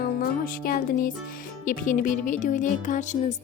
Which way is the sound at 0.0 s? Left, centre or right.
Left.